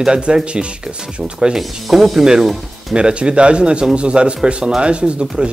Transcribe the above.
Atividades artísticas junto com a gente. Como primeira atividade, nós vamos usar os personagens do projeto.